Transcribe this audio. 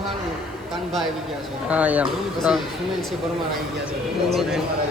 કાનભાઈ આવી ગયા છે. હા, એમ. પછી સુનિલસિંહ પરમાર આવી ગયા છે.